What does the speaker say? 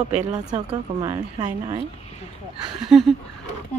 Bé lo cho có của mà lại nói.